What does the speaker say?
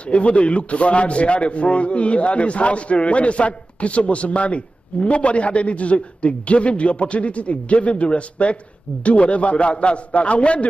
Even though he looked flimsy. He had a frosty When they sacked Pitso Mosimane, nobody had anything to say. They gave him the opportunity, they gave him the respect, do whatever. So that's And when the